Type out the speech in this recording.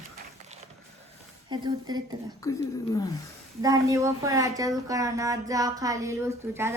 ह्याचं उत्तर येतं का? धान्य व फळाच्या दुकानात जा, खालील वस्तूच्या.